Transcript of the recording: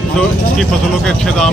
तो इसकी फसलों के अच्छे दाम।